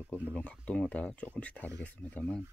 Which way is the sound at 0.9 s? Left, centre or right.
Left.